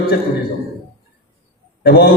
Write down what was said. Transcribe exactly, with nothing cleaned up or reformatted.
হচ্ছে ট্যুরিজম এবং।